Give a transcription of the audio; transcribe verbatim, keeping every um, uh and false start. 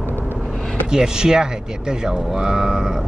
Chia sẻ hay thì tới rồi.